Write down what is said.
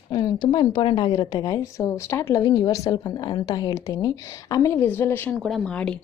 ತುಂಬ ಇಂಪಾರ್ಟೆಂಟ್ ಆಗಿರುತ್ತೆ guys. So start loving yourself ಅಂತ ಹೇಳ್ತೀನಿ. ಆಮೇಲೆ ವಿಸ್ವಲೇಷನ್ ಕೂಡ ಮಾಡಿ.